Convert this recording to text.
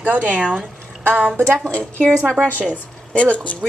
Go down. But definitely, here's my brushes. They look